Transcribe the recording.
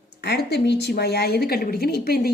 அடுத்த மீச்சிமா எது கண்டுபிடிக்கணும்? இப்போ இந்த